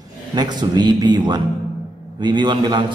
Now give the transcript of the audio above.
Next VB1. VB1 belongs